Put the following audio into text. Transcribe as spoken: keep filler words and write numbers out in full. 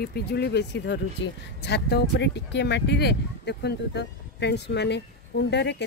ପିଜୁଳି ବେଶୀ ଧରୁଛି। ଛାତ ଉପରେ ଟିକିଏ ମାଟିରେ ଦେଖନ୍ତୁ ତ ଫ୍ରେଣ୍ଡସ୍ ମାନେ, କୁଣ୍ଡରେ।